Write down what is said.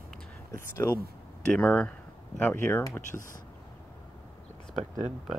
It's still dimmer out here, which is expected, but.